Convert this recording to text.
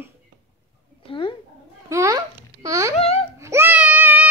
ها؟ ها؟ ها؟ لا.